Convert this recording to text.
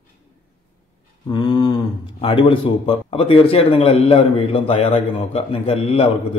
അടിപൊളി, സൂപ്പർ. അപ്പോൾ തീർച്ചയായിട്ടും നിങ്ങൾ എല്ലാവരും വീട്ടിലും തയ്യാറാക്കി നോക്കുക. നിങ്ങൾക്ക് എല്ലാവർക്കും ഇത്